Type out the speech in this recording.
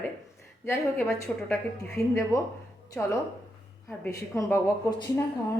যাই হোক, এবার ছোটোটাকে টিফিন দেব। চলো আর বেশিক্ষণ বকবক করছি না, কারণ।